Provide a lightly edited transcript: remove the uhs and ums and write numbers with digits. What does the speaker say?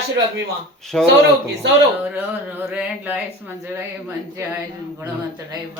ఆశీర్వాద్ మీ మా సౌరవ్కి, సౌరవ్. సౌరవ్ నూరేండ్ల ఆయుష్మంతుడై, మంచి ఆయుష్ గుణవంతుడై.